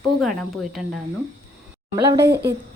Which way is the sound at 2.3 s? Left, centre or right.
Right.